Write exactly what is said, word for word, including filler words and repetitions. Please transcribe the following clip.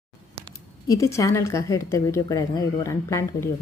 இது சேனலுக்காக எடுத்த வீடியோ கிடையாதுங்க. இது ஒரு அன்பிளான்ட் வீடியோ.